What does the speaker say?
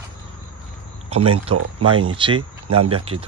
コメント毎日何百件。